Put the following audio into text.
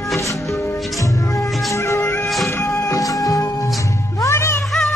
ভোরের।